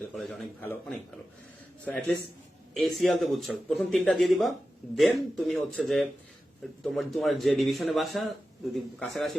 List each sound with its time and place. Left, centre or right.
0.0 s a man's voice: centre